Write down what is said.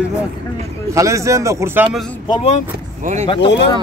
Qalaysiz endi, xursandmisiz, polvon? O'g'lim?